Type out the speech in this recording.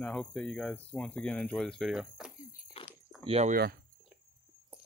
I hope that you guys once again enjoy this video. Yeah, we are.